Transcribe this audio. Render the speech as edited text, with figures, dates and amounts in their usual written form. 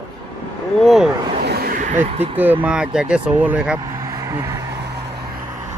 โอ้ ได้สติ๊กเกอร์มาจากยโสเลยครับนี่